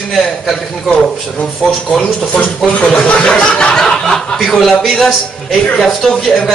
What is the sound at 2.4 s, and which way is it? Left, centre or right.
Speech, left.